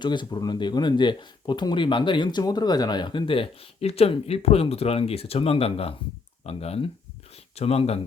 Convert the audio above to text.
쪽에서 부르는데 이거는 이제 보통 우리 망간이 0.5 들어가잖아요. 근데 1.1% 정도 들어가는 게 있어요. 저망간강, 망간, 저망간강.